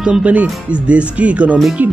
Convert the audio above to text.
Company इस देश की इकोनॉमी की।